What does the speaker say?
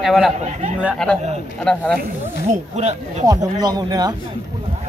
Em ơi, ăn đây, ăn đây, ăn đây. Vụ của nó. Còn đồng lòngเนี่ย.